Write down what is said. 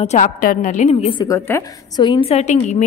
ಚಾಪ್ಟರ್ನಲ್ಲಿ ನಿಮಗೆ ಸಿಗುತ್ತೆ. So inserting image.